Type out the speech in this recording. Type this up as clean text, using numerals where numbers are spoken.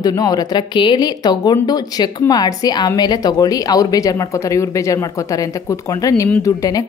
ಅವ್ರ ಹತ್ರ ಕೇಳಿ ತಗೊಂಡು ಚೆಕ್ ಮಾಡಿಸಿ ಆಮೇಲೆ ತಗೊಳ್ಳಿ. ಅವ್ರು ಬೇಜಾರು ಮಾಡ್ಕೋತಾರೆ, ಇವ್ರು ಬೇಜಾರು ಮಾಡ್ಕೋತಾರೆ ಅಂತ ಕೂತ್ಕೊಂಡ್ರೆ ನಿಮ್ಮ ದುಡ್ಡೇನೆ.